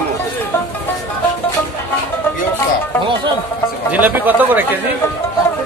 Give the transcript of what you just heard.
জিলাপি কত করে কেজি?